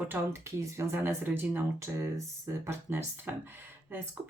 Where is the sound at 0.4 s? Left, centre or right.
Right.